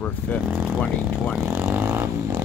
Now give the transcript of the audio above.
5th, 2020.